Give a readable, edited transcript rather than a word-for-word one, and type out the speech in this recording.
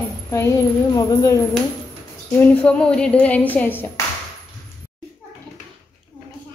കൈ കഴുകു, മുഖം കഴുകു, യൂണിഫോം ഊരിട്. അതിന് ശേഷം.